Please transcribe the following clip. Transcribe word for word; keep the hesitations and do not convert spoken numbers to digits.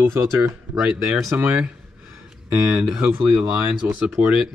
Fuel filter right there somewhere, and hopefully the lines will support it.